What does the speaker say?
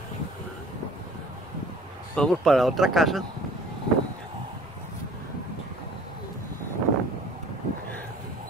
Vamos para otra casa.